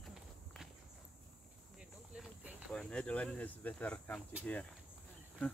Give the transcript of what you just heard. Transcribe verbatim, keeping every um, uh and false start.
They don't live in cages. For Netherlands is better come to here.